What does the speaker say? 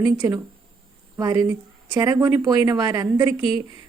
కరుణించెను. వారిని చెరగొనిపోయిన వారందరికీ.